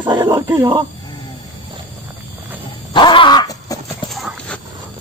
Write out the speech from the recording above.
Saya lagi ya.